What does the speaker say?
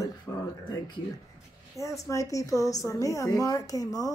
Look forward. Thank you. Yes, my people. So me and Mark came all.